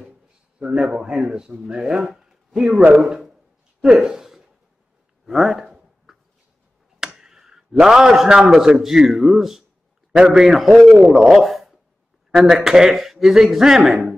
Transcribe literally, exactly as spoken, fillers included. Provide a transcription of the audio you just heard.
Sir Nevile Henderson there, he wrote this, right? Large numbers of Jews have been hauled off and the catch is examined.